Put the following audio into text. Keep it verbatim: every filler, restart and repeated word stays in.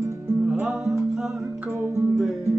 Ah, come.